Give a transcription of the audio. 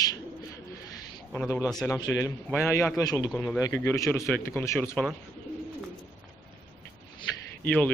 Ona da buradan selam söyleyelim. Bayağı iyi arkadaş olduk onunla da. Görüşüyoruz, sürekli konuşuyoruz falan. İyi oluyor.